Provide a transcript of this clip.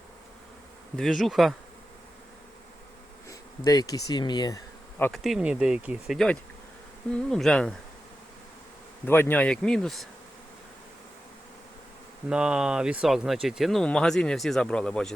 Двіжуха. Деякі сім'ї активні, деякі сидять. Ну, вже 2 дня як мінус. На вісок, значить, ну, в магазині всі забрали, бачите.